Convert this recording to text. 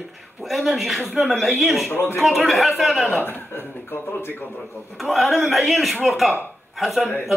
وأنا نجي خزنه ما معينش contrôler حسن، أنا contrôle تي contrôle contrôle. أنا ما معينش في الورقة حسن.